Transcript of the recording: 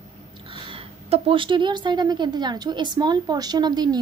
ତ ପୋଷ୍ଟେରିୟର ସାଇଡ୍ ଆମେ କେମିତି ଜାଣୁଛୁ? A small portion of the.